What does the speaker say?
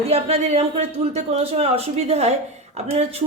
যদি আপনাদের এরকম করে তুলতে কোনো সময় অসুবিধা হয়, আপনারা।